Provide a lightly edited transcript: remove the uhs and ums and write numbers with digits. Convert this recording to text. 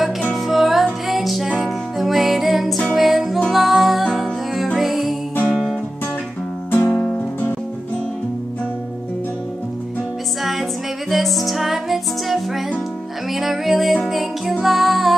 Working for a paycheck than waiting to win the lottery. Besides, maybe this time it's different. I mean, I really think you